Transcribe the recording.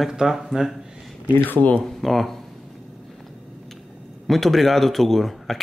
É que tá, né? E ele falou, ó, muito obrigado, Toguro.